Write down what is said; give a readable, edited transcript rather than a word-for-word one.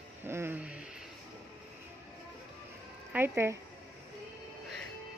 Hi, te.